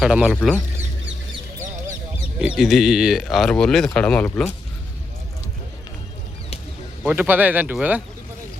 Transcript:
కడమలుపులు. ఇది 6 బోర్లు, ఇది కడమలుపులు. 1.15 అంటావు కదా.